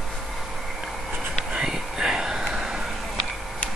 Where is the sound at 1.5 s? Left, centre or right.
Centre.